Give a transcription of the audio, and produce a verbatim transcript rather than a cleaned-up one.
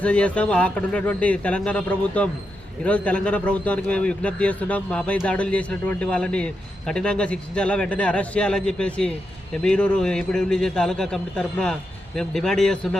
చేస్తాం. అక్కడ ఉన్నటువంటి తెలంగాణ ప్రభుత్వం, ఈరోజు తెలంగాణ ప్రభుత్వానికి మేము విజ్ఞప్తి చేస్తున్నాం, మాపై దాడులు చేసినటువంటి వాళ్ళని కఠినంగా శిక్షించాలా, వెంటనే అరెస్ట్ చేయాలని చెప్పేసి ఎమ్మిగనూరు ఏపీడబ్ల్యూజే తాలూకా కమిటీ తరఫున మేము డిమాండ్ చేస్తున్నాం.